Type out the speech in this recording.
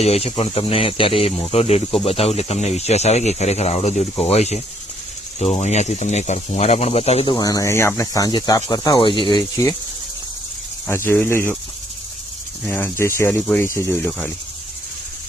હોય છે, પણ તમને અત્યારે એ મોટો દેડકો બતાવું એટલે તમને વિશ્વાસ આવે કે ખરેખર આવડો દેડકો હોય છે. તો અહીંયાથી તમને એકવાર ફુવારા પણ બતાવી દઉં અને અહીંયા આપણે સાંજે તાપ કરતા હોય છીએ. આ જોઈ લેજો, જે શેલી પડી છે જોઈ લો ખાલી.